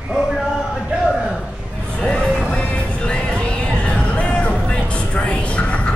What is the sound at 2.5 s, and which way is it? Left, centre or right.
Music, centre.